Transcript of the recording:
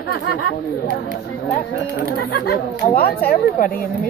That means a lot to everybody in the